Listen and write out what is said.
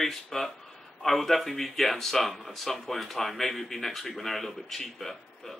But I will definitely be getting some at some point in time. Maybe it'll be next week when they're a little bit cheaper. But